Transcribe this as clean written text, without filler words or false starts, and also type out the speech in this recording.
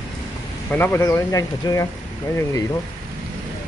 Phải nắp vào cho nó nhanh khẩn trương em. Anh nghỉ thôi.